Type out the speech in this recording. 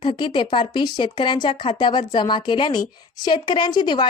थकीत FRP शेतकऱ्यांच्या खात्यावर जमा केल्याने शेतकऱ्यांची दिवाळी.